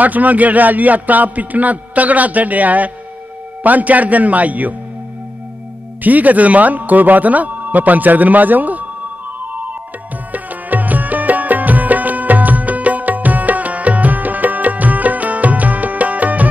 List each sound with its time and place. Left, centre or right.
0.0 s a man's voice: right
6.0 s a man's voice: right
9.4 s music: right